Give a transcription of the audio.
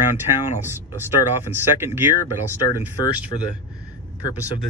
Around town, I'll start off in second gear, but I'll start in first for the purpose of this.